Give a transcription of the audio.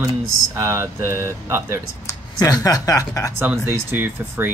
Summons the... Oh, there it is. Summons these two for free.